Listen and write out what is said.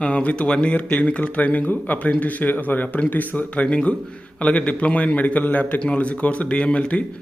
With 1 year clinical training, apprentice training, అలాగే diploma in medical lab technology course DMLT.